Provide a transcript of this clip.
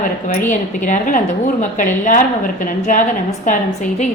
அவருக்கு வழி அனுப்புகிறார்கள். அந்த ஊர் மக்கள் எல்லாரும் அவருக்கு நன்றாக நமஸ்காரம் செய்து.